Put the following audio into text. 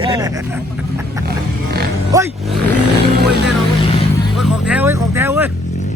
เฮ้ยโอ้ยแน่นอนเว้ยเฮ้ยของแท้เว้ยของแท้เว้ย